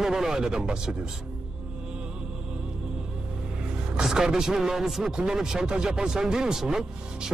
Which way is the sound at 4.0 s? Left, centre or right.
Centre.